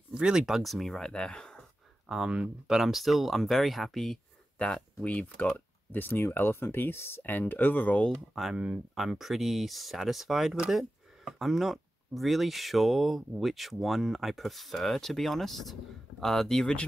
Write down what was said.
Really bugs me right there. But I'm very happy that we've got this new elephant piece, and overall I'm pretty satisfied with it. I'm not really sure which one I prefer, to be honest. The original